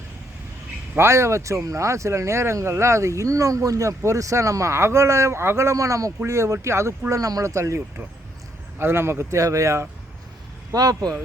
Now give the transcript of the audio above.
வாயை வச்சோம்னா சில நேரங்களில் அது இன்னும் கொஞ்சம் பெருசாக நம்ம அகலமாக நம்ம குழியை வெட்டி அதுக்குள்ளே நம்மளை தள்ளி விட்டுரும். அது நமக்கு தேவையா? பார்ப்போம்.